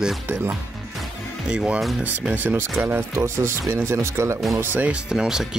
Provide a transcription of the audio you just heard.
De tela. Igual viene siendo escala, todas estas vienen siendo escala 1.6. Tenemos aquí.